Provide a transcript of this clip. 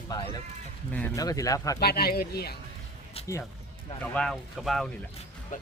บายแล้ว แม่น แล้วก็สิแล้วพัก บ้านไอเอิญอีหยัง เที่ยงกับว่าวกับว่าวนี่แหละ